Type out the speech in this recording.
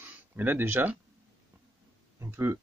Mais là déjà, on peut